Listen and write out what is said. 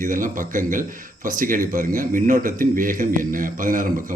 இதெல்லாம் பக்கங்கள். ஃபஸ்ட்டு கேள்வி பாருங்கள், மின்னோட்டத்தின் வேகம் என்ன? 16ஆம் பக்கம்.